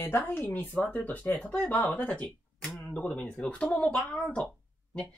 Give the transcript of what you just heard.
台に座ってるとして、例えば私たち、どこでもいいんですけど、太ももバーンと、ね、